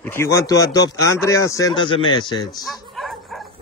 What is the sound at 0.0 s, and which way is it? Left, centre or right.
Speech, centre.